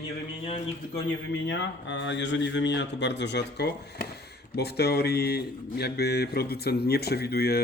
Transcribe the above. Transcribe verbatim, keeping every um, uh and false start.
Nie wymienia, nikt go nie wymienia, a jeżeli wymienia, to bardzo rzadko, bo w teorii jakby producent nie przewiduje.